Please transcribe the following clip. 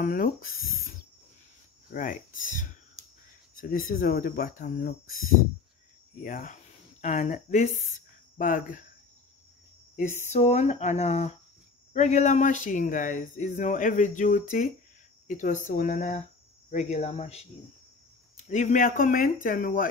Looks. Right, so this is how the bottom looks. Yeah, and this bag is sewn on a regular machine, guys. It's no heavy duty. It was sewn on a regular machine. Leave me a comment, tell me what